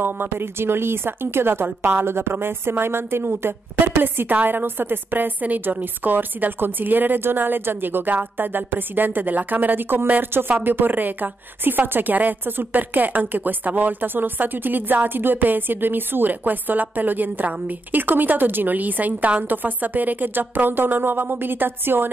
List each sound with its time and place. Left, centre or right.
0.0 s a woman's voice: right